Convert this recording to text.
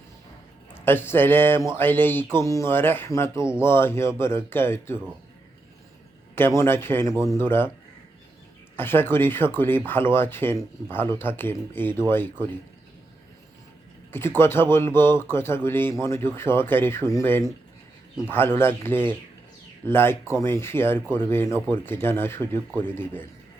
আসসালামু আলাইকুম রহমতুল্লাহ বরকাতুহ। কেমন আছেন বন্ধুরা? আশা করি সকলেই ভালো আছেন, ভালো থাকেন, এই দোয়াই করি। কিছু কথা বলবো, কথাগুলি মনোযোগ সহকারে শুনবেন। ভালো লাগলে like, comment, share করবেন, অপরকে জানার সুযোগ করে দিবেন।